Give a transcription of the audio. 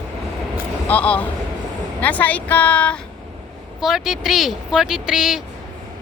Oo. Nasa ika 43, 43.